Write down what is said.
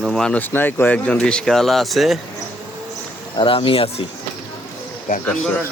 কোনো মানুষ নাই, কয়েকজন রিক্সাওয়ালা আছে আর আমি আছি।